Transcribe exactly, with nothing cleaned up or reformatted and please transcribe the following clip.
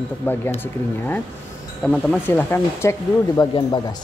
Untuk bagian sikringnya, teman-teman silahkan cek dulu di bagian bagasi.